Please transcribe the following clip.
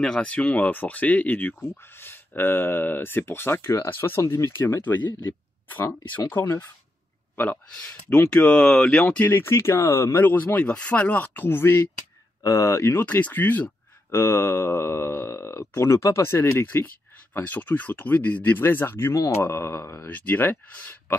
Régénération forcée, et du coup, c'est pour ça qu'à 70 000 km, vous voyez, les freins, ils sont encore neufs. Voilà. Donc, les anti-électriques, hein, malheureusement, il va falloir trouver une autre excuse pour ne pas passer à l'électrique. Enfin, surtout, il faut trouver des vrais arguments, je dirais, parce